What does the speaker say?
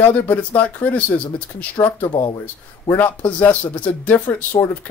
other, but it's not criticism. It's constructive always. We're not possessive. It's a different sort of